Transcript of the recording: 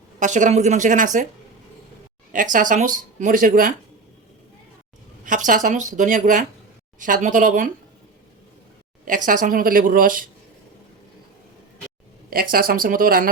500 গ্রাম মুরগির মাংস এখানে আছে। 1 চা চামচ মরিচের গুঁড়া, হাফ চা চামচ ধনিয়ার গুঁড়া, স্বাদ মতো লবণ, 1 চা চামচের মতো লেবুর রস, 1 চা চামচের মতো রান্নার।